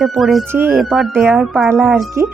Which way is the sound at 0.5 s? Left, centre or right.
Right.